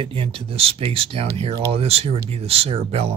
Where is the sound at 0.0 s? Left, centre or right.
Right.